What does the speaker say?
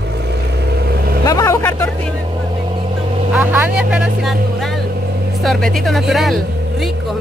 Vamos a buscar tortilla. Ajá, mi Esperancita. Natural. Sorbetito natural. Miren, rico.